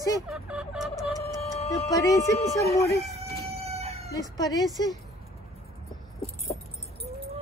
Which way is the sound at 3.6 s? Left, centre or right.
Right.